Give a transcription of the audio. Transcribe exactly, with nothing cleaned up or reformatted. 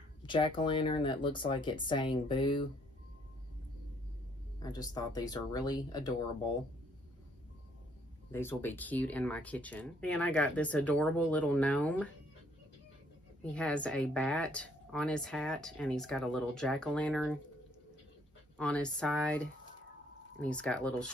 Jack-o'-lantern that looks like it's saying boo. I just thought these are really adorable. These will be cute in my kitchen. Then I got this adorable little gnome. He has a bat on his hat and he's got a little jack-o'-lantern on his side, and he's got little